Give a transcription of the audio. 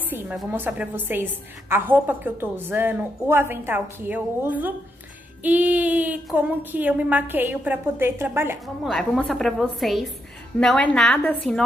Cima. Eu vou mostrar pra vocês a roupa que eu tô usando, o avental que eu uso e como que eu me maqueio pra poder trabalhar. Vamos lá, eu vou mostrar pra vocês. Não é nada assim,